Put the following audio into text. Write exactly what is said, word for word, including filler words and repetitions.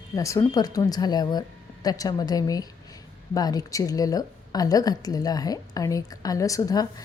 लसूण परतून झाल्यावर त्याच्यामध्ये मी बारीक चिरलेलं आलं घातलेलं आहे आणि आलंसुद्धा.